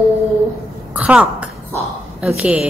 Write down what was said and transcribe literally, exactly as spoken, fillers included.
Clock. Clock. โอเค.